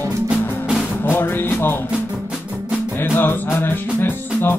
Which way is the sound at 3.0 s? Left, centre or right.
Left.